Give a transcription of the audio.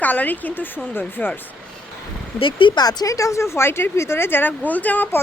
কালারই কিন্তু সুন্দর ভিউয়ার্স, দেখতেই পাচ্ছেন। এটা হচ্ছে হোয়াইটের ভিতরে, যারা গোল জামা।